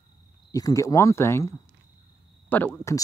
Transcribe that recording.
You can get one thing, but it can